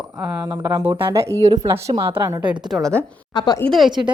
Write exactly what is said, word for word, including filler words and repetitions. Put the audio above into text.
നമ്മുടെ റംബൂട്ടാന്റെ ഈ ഒരു ഫ്ലഷ് മാത്രമാണ് കേട്ടോ എടുത്തിട്ടുള്ളത്. അപ്പോൾ ഇത് വെച്ചിട്ട്.